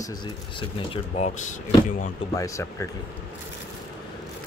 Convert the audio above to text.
This is the signature box if you want to buy separately.